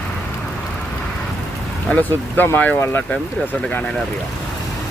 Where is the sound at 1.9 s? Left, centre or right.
Left.